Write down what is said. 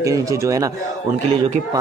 के नीचे जो है ना उनके लिए जो कि।